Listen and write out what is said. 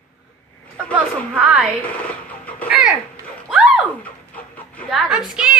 About some high. Whoa! Got him. I'm scared.